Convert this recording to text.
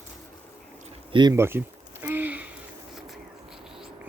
Yiyin bakayım.